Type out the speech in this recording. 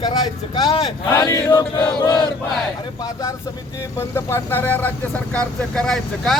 करायचं काय? खाली डोकं वर पाय. अरे, बाजार समिती बंद पाडणाऱ्या राज्य सरकारचं करायचं काय?